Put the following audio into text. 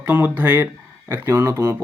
সপ্তম অধ্যায়ের একটি অন্যতম।